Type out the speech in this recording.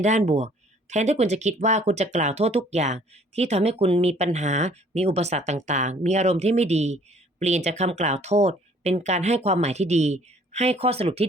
ด้านบวก แทนที่คุณจะคิดว่าคุณจะกล่าวโทษทุกอย่าง ที่ทำให้คุณมีปัญหา มีอุปสรรคต่างๆ มีอารมณ์ที่ไม่ดี เปลี่ยนจากคำกล่าวโทษ เป็นการให้ความหมายที่ดี ให้ข้อสรุปที่